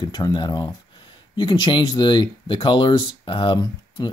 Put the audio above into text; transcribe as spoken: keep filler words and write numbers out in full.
Can turn that off. You can change the, the colors. Um,